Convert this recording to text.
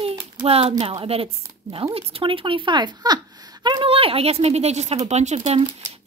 Well, no, I bet it's, no, it's 2025. Huh. I don't know why. I guess maybe they just have a bunch of them.